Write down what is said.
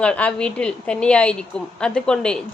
ആ വീട്ടിൽ തന്നെയായിരിക്കും. അതുകൊണ്ട്.